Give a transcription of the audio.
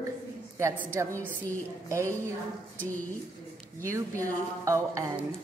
That's WCAUDUBON.